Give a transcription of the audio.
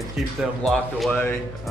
Keep them locked away.